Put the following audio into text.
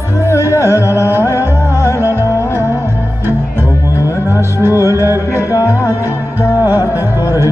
La la la la la. Românașul ai plecat, dar te întorci.